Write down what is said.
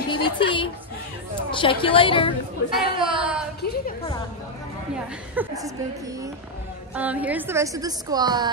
BBT. Check you later. Hey, can you take that part off? Yeah. This is Bookie. Here's the rest of the squad.